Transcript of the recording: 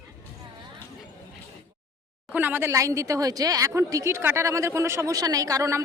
এখন আমাদের লাইন দিতে হয়েছে। এখন টিকিট কাটার আমাদের কোনো সমস্যা নেই, কারণ আমরা।